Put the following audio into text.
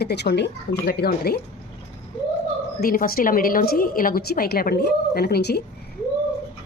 తెచ్చుకోండి, కొంచెం గట్టిగా ఉంటుంది. దీన్ని ఫస్ట్ ఇలా మిడిల్లోంచి ఇలా గుచ్చి పైకి లేపండి వెనక నుంచి.